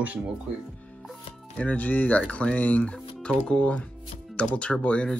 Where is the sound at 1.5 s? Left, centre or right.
Left.